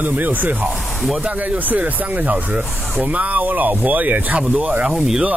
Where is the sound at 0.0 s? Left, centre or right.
Right.